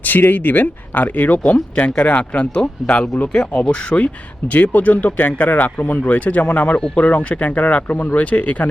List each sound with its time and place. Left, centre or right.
0.0 s speech: left
1.5 s speech: left